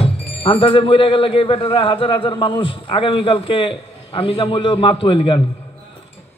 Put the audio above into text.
আন্দাজে মইরা গেলে এই বেটারা হাজার হাজার মানুষ। আগামীকালকে আমি যেমন হইলো মাতুয়াইল গান।